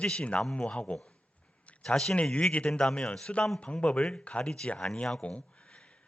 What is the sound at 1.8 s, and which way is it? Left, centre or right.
Speech, centre.